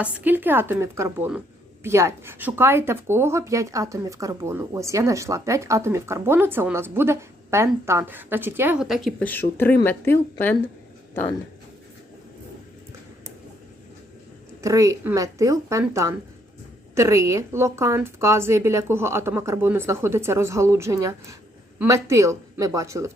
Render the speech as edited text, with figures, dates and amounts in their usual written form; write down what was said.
Скільки атомів карбону? 5. Шукаєте, в кого 5 атомів карбону. Ось я знайшла 5 атомів карбону, це у нас буде пентан. Значить, я його так і пишу. 3-метилпентан. 3-метилпентан. 3 локант вказує, біля якого атома карбону знаходиться розгалудження. Метил ми бачили.